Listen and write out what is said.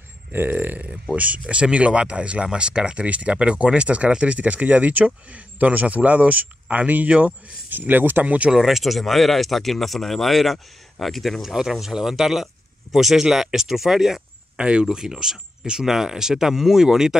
Pues semiglobata es la más característica, pero con estas características que ya he dicho, tonos azulados, anillo, le gustan mucho los restos de madera, está aquí en una zona de madera, aquí tenemos la otra, vamos a levantarla, pues es la Stropharia aeruginosa. Es una seta muy bonita.